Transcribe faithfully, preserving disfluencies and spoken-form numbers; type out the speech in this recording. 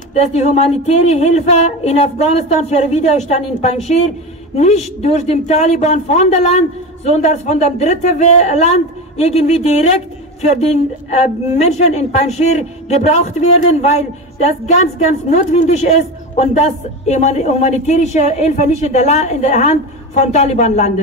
Dass die humanitäre Hilfe in Afghanistan für Widerstand in Panjshir nicht durch den Taliban von der Land, sondern von dem dritten Land irgendwie direkt für den äh, Menschen in Panjshir gebraucht werden, weil das ganz, ganz notwendig ist und dass humanitäre Hilfe nicht in der, in der Hand von Taliban landet.